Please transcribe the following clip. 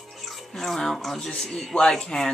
Oh well, I'll just eat what I can.